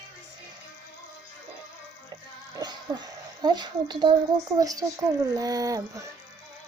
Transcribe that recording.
Бачу, туди в руку високо в небо.